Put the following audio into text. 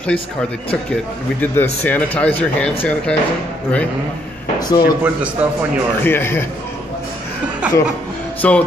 Place card, they took it. We did the sanitizer, hand sanitizer, right? So you put the stuff on your... Yeah. So.